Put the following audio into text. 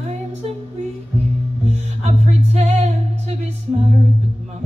Times I'm weak. I pretend to be smart, but my